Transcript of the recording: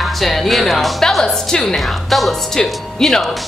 And, you know, fellas too now, fellas too. You know,